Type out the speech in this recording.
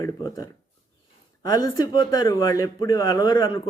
పడిపోతారు, అలసిపోతారు. వాళ్ళు ఎప్పుడు అలవరు అనుకో.